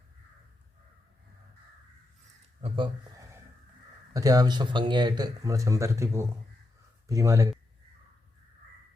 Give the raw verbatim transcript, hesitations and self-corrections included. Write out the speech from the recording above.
അപ്പോൾ അത്യാവശ്യം ഭംഗിയായിട്ട് നമ്മൾ ചെമ്പരത്തി പൂ പിരിമാല.